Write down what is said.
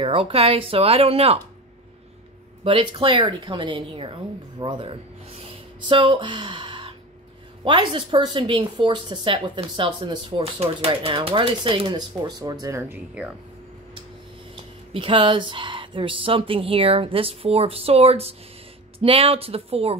Okay, so I don't know. But it's clarity coming in here. Oh, brother. So, why is this person being forced to set with themselves in this Four Swords right now? Why are they sitting in this Four Swords energy here? Because there's something here. This Four of Swords now to the Four